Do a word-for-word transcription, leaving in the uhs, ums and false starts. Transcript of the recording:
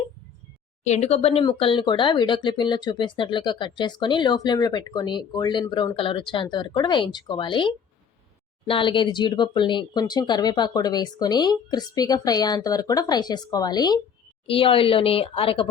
ఎండు కొబ్బరిని ముక్కల్ని కూడా వీడియో క్లిప్పింగ్లో చూపిస్తున్నట్లుగా కట్ చేసుకొని లో ఫ్లేమ్లో పెట్టుకొని golden brown colour వచ్చేంత వరకు కూడా వేయించుకోవాలి. నాలుగైదు జీడిపప్పుల్ని కొంచెం కరివేపాకు కూడా వేసుకొని క్రిస్పీగా ఫ్రై అయ్యేంత వరకు కూడా ఫ్రై చేసుకోవాలి. ఈ ఆయిల్లోనే అరకప్పు.